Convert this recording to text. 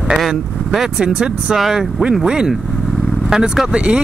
And they're tinted, so win-win. And it's got the ear